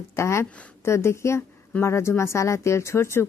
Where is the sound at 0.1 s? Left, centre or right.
Left.